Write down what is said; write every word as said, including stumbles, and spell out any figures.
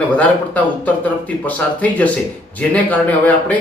વધારે પડતા ઉત્તર તરફથી પસાર થઈ જશે, જેને કારણે હવે આપણે.